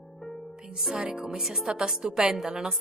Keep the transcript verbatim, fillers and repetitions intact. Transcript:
Pensare come sia stata stupenda la nostra.